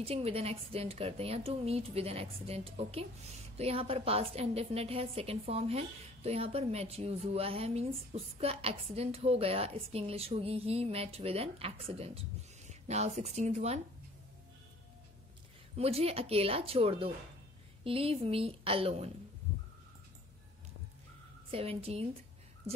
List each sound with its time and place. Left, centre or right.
0.0 s a woman's voice: right
15.7 s a woman's voice: right
21.5 s a woman's voice: right